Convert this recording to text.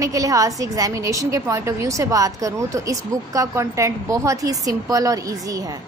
के लिहाज से एग्जामिनेशन के point of view से बात करूँ तो इस बुक का कंटेंट बहुत ही सिंपल और इजी है।